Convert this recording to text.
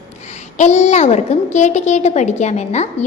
എല്ലാവർക്കും കേട്ട് കേട്ട് പഠിക്കാമെന്ന.